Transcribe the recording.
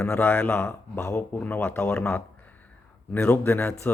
गणरायाला भावपूर्ण वातावरणात निरोप देण्याचं.